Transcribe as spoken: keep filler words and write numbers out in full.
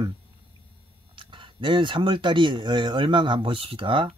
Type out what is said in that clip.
내년 삼월달이 얼마인가 한번 보십시다.